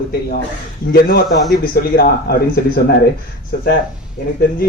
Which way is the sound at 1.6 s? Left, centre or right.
Left.